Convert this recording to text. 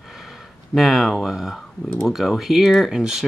Now, we will go here and